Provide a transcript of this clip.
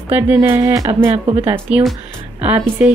कर देना है। अब मैं आपको बताती हूँ, आप इसे।